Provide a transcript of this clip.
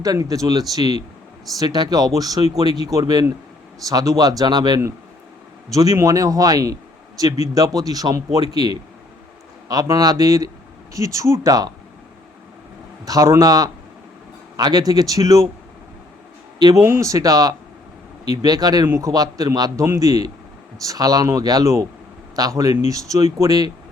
নিতে চলেছি, সেটাকে অবশ্যই করে কি করবেন, সাধুবাদ জানাবেন। যদি মনে হয় যে বিদ্যাপতি সম্পর্কে আপনাদের কিছুটা ধারণা আগে থেকে ছিল এবং সেটা এই বেকারের মুখপাত্রের মাধ্যম দিয়ে ঝালানো গেল, তাহলে নিশ্চয় করে।